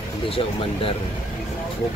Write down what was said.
Hindi siya umandar.